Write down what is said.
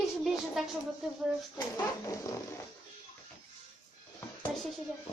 Більше, більше, так, щоб ти в штуку. Та ще, ще, ще.